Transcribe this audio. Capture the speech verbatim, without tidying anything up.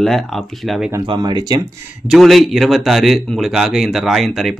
அஃபிஷியலாகவே confirm ஆயிடுச்சு. ஜூலை இருபத்தாறு உங்களுக்காக இந்த ராயன் திரைப்படம்.